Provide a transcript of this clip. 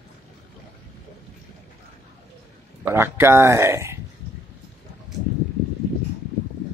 Boracay.